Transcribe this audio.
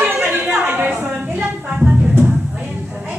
Kanina kay Gerson. Ilan pa? Tatlo na. Ayan. Ay,